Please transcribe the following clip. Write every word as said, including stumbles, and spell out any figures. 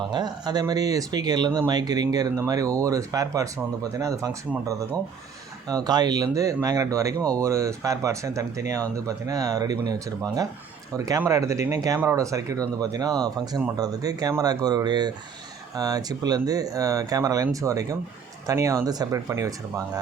அதேமாதிரி ஸ்பீக்கர்லேருந்து mic, ringer, இந்த மாதிரி ஒவ்வொரு ஸ்பேர் பார்ட்ஸும் வந்து பார்த்திங்கன்னா அது ஃபங்க்ஷன் பண்ணுறதுக்கும் காயிலேருந்து மேக்னெட் வரைக்கும் ஒவ்வொரு ஸ்பேர் பார்ட்ஸையும் தனித்தனியாக வந்து பார்த்திங்கன்னா ரெடி பண்ணி வச்சுருப்பாங்க. ஒரு கேமரா எடுத்துட்டிங்கன்னா கேமராவோட சர்க்யூட் வந்து பார்த்திங்கன்னா ஃபங்க்ஷன் பண்ணுறதுக்கு கேமராவுக்கு ஒரு சிப்புலேருந்து கேமரா லென்ஸ் வரைக்கும் தனியாக வந்து செப்பரேட் பண்ணி வச்சுருப்பாங்க.